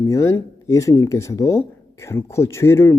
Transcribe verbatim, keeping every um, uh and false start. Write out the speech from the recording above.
예수님께서도 결코 죄를